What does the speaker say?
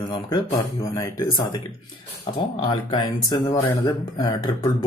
നമുക്ക് പറയുവാനായിട്ട് സാധിക്കും. അപ്പോൾ ആൽക്കൈൻസ് എന്ന് പറയുന്നത് ട്രിപ്പിൾ